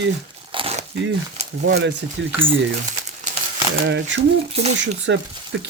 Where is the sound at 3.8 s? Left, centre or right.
Right.